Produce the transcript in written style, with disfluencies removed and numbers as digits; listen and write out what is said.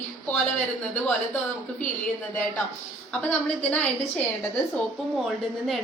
പോലെ വരുന്നത് പോലെ നമുക്ക് ഫീൽ ചെയ്യുന്നത് കേട്ടോ. അപ്പൊ നമ്മൾ ഇതിനായിട്ട് ചെയ്യേണ്ടത് സോപ്പ് മോൾഡിൽ നിന്ന്.